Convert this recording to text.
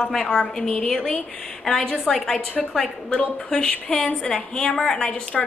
Off my arm immediately, and I just like, I took like little push pins and a hammer and I just started